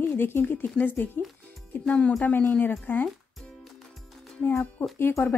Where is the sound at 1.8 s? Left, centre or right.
Left.